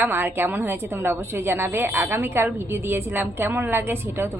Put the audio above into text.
আর কেমন হয়েছে তোমরা অবশ্যই জানাবে। আগামীকাল ভিডিও দিয়েছিলাম, কেমন লাগে সেটাও।